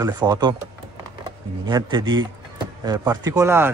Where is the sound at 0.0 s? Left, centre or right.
Centre.